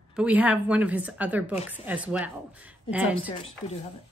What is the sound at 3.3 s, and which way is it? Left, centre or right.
Speech, centre.